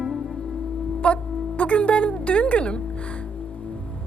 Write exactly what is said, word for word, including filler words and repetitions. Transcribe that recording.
Bak bugün benim düğün günüm.